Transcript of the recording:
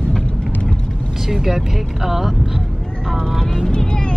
To go pick up.